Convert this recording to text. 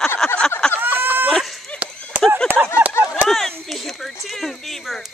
One beaver, two beaver.